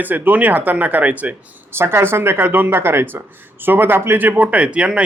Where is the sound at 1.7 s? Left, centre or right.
Right.